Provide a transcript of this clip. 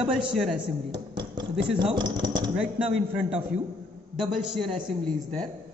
Double shear assembly. So this is how right now in front of you double shear assembly is there.